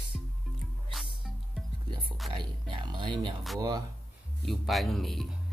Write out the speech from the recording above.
Se quiser focar aí, minha mãe, minha avó e o pai no meio.